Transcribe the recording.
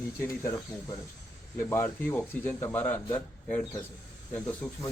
નીચેની તરફ મૂવ કરે છે, એટલે બહારથી ઓક્સિજન તમારા અંદર એડ થશે, કેમ કે સૂક્ષ્મ.